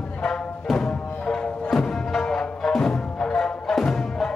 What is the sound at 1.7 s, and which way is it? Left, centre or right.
Music, centre.